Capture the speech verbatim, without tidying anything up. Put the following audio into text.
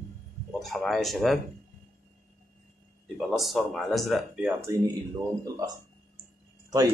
واضحة معايا يا شباب؟ يبقى الأصفر مع الأزرق بيعطيني اللون الأخضر. طيب.